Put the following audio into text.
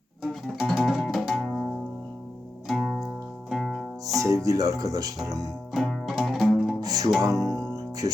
Sevgili arkadaşlarım, şu an.